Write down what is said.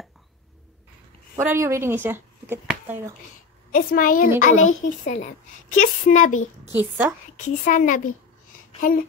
What are you reading, Isha? Look at the title. Ismail Ini dulu. Alaihi salam. Kiss Nabi. Kisah. Kisah Nabi.